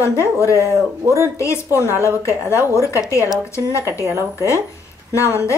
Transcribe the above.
வந்து ஒரு டீஸ்பூன் அளவுக்கு, அதாவது ஒரு கட்டி அளவுக்கு, சின்ன கட்டி அளவுக்கு நான் வந்து